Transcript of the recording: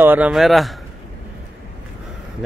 Warna merah.